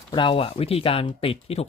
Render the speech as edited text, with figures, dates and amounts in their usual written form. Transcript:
เราอะวิธีการติดที่ถูก